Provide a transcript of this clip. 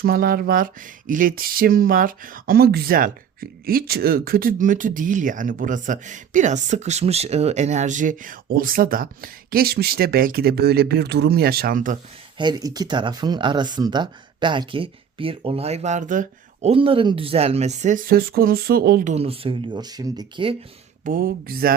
Var, iletişim var ama güzel. Hiç kötü mötü değil yani burası. Biraz sıkışmış enerji olsa da geçmişte belki de böyle bir durum yaşandı. Her iki tarafın arasında belki bir olay vardı. Onların düzelmesi söz konusu olduğunu söylüyor şimdiki bu güzel.